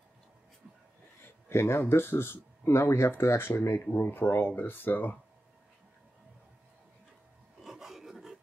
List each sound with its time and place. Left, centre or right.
1.5 s speech: left
7.6 s filing: centre